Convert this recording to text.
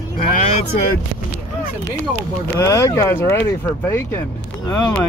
That's a big old bugger. That guy's ready for bacon. Oh my.